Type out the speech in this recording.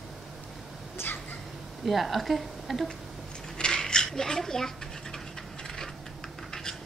Ya, oke, aduk. Diaduk ya.